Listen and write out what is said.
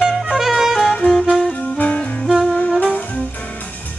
(no speech)